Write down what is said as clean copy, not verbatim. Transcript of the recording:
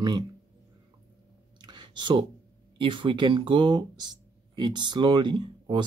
Me. So if we can go it slowly or